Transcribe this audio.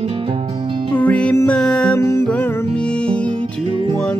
Remember me to one.